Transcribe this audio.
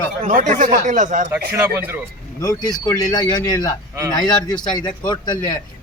Notice ಕೊಟ್ಟಿಲ್ಲ sir. ತಕ್ಷಣ ಬಂದ್ರು. ನೋಟಿಸ್ ಕೊಡ್ಲಿಲ್ಲ, ಏನೂ ಇಲ್ಲ. ಇನ್ನು 5-6 ದಿವಸ ಇದೆ ಕೋರ್ಟ್ನಲ್ಲಿ.